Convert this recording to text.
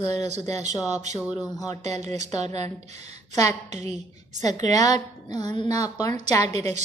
घर असू द्या, shop, showroom, hotel, restaurant, factory, सगळ्यांना आपण चार डिरेक्शन.